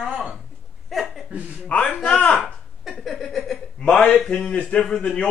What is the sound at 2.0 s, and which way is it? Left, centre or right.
Speech, centre.